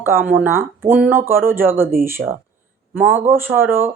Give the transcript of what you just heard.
কামনা পূর্ণ কর জগদীশ। মগসর।